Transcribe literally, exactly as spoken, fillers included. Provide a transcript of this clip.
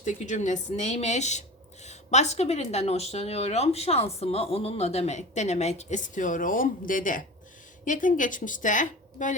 Cümlesi neymiş? Başka birinden hoşlanıyorum, şansımı onunla demek, denemek istiyorum dedi. Yakın geçmişte böyle.